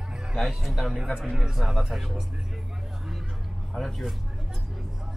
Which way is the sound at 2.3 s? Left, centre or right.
Centre.